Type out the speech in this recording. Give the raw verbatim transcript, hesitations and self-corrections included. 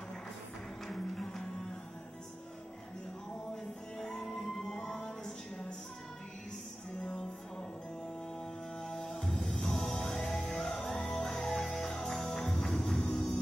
For miles, and the only thing you want is just to be still for a while.